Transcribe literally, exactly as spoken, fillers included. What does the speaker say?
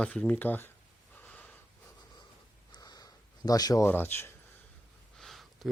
Na filmikach. Da się orać. Tu.